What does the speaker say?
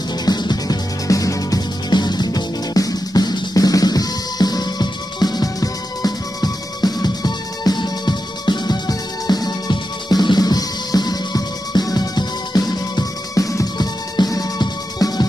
(no speech)